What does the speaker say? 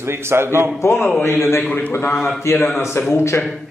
weeks, I don't know. I ponovo ide nekoliko dana, tjedana se vuče.